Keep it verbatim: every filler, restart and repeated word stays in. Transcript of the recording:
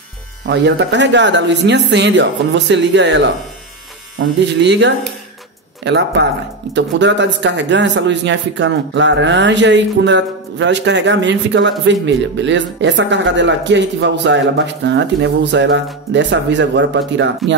Ó, e ela tá carregada, a luzinha acende, ó, quando você liga ela, ó. Quando desliga, ela apaga. Então quando ela tá descarregando, essa luzinha vai ficando laranja e quando ela vai descarregar mesmo, fica vermelha, beleza? Essa carga dela aqui, a gente vai usar ela bastante, né? Vou usar ela dessa vez agora para tirar minha